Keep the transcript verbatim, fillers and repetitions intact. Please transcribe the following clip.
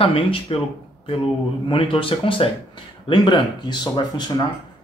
Pelo, pelo monitor você consegue. Lembrando que isso só vai funcionar.